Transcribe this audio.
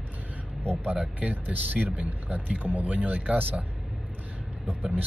O para qué te sirven a ti como dueño de casa los permisos.